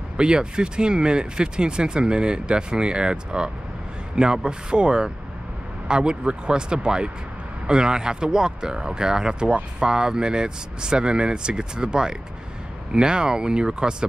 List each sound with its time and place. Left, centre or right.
0.2 s speech: right